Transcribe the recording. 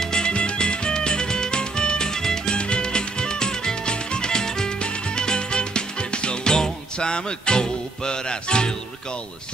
It's a long time ago, but I still recall the